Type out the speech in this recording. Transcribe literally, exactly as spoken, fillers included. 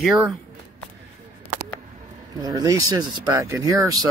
Here, the releases, it's back in here. So.